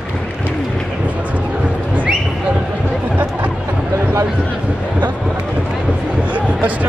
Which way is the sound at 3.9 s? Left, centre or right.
Right.